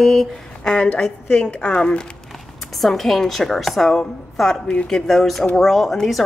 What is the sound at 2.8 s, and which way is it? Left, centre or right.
A woman's voice, centre.